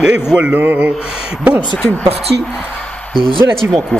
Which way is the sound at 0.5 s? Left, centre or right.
Right.